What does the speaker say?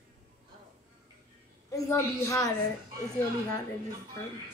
It's gonna be hotter. It's gonna be hotter this time.